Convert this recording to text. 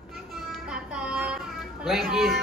Tata. Flying kiss.